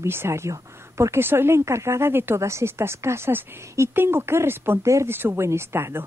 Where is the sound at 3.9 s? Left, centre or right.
Right.